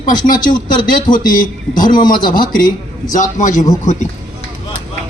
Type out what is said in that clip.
प्रश्नाचे उत्तर देत होती. धर्म माझा भाकरी, जात माझी भूक होती.